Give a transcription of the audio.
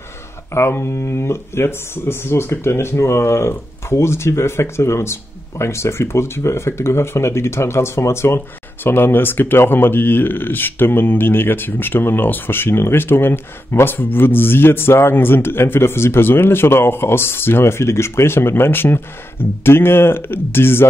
Jetzt ist es so, es gibt ja nicht nur positive Effekte, wir haben jetzt eigentlich sehr viel positive Effekte gehört von der digitalen Transformation, sondern es gibt ja auch immer die Stimmen, die negativen Stimmen aus verschiedenen Richtungen. Was würden Sie jetzt sagen, sind entweder für Sie persönlich oder auch aus, Sie haben ja viele Gespräche mit Menschen, Dinge, die Sie sagen,